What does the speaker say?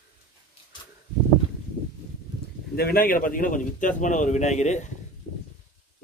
இந்த விநாயகரை பார்த்தீங்கன்னா கொஞ்சம் வித்தியாசமான ஒரு விநாயகர்.